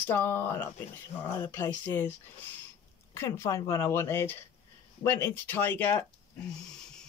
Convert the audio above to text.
Star, and I've been looking on other places. Couldn't find one I wanted. Went into Tiger.